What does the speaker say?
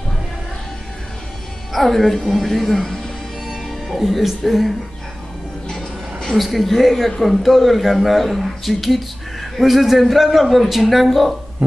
Ha de haber cumplido. Y pues que llega con todo el ganado, chiquitos. Pues desde entrando a Huauchinango,